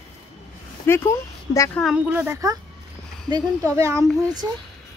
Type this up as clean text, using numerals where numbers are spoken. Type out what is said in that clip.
দেখুন, দেখা আমগুলো দেখা, দেখুন তবে আম হয়েছে।